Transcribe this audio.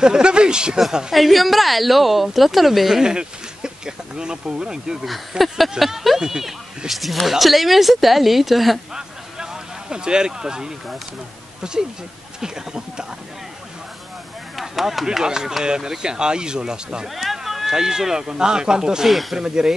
La piscia! È il mio ombrello, trattalo bene. Non ho paura anch'io. Che cazzo c'è? Ce l'hai messo te lì, cioè. Non c'è Eric Pasini, cazzo, no. Pasini, sì. Figa la montagna. Lui gioca anche con americano. A Isola sta. C'è Isola quando Ah, quando sì, prima di.